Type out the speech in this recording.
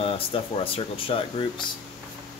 Stuff where I circled shot groups.